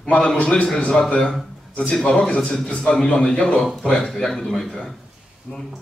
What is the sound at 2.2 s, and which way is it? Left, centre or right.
A man's voice, left.